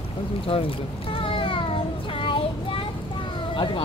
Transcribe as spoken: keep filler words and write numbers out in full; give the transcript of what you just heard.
한숨 자, 이제. 아, 잘 잤다. 아직.